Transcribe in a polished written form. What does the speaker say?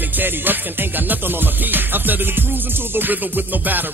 Teddy Ruxpin ain't got nothing on the P. I'm steadily cruising to the rhythm with no battery.